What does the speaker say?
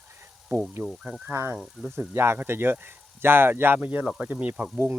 ปลูกอยู่ข้างๆ รู้สึกหญ้าเขาจะเยอะหญ้าไม่เยอะหรอกก็จะมีผักบุ้ง